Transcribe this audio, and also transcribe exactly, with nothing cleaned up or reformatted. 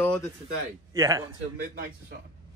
Order today. Yeah. What, until midnight or something?